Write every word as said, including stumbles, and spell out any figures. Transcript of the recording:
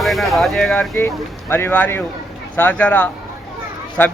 రాజయ్య గారికి మరియు వారి సహచర. సభ్యులు.